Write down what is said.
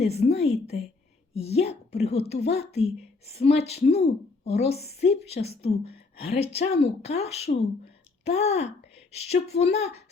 Не знаєте, як приготувати смачну розсипчасту гречану кашу так, щоб вона